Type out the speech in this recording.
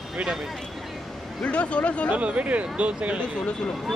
Wait, wait. We'll do a solo, solo. Solo, wait, wait, 2 seconds. We'll do solo, solo.